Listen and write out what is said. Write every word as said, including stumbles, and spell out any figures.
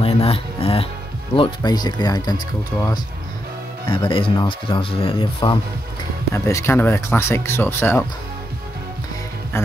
Laying there. Uh, looks basically identical to ours, uh, but it isn't ours because ours is at the other farm. Uh, but it's kind of a classic sort of setup. And